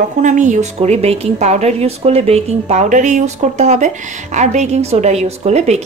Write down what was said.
যখন আমি ইউজ করি, baking powder use করলে বেকিং পাউডারই ইউজ করতে হবে, আর baking soda use করলে বেকিং।